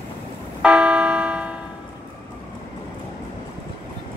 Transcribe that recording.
(no speech)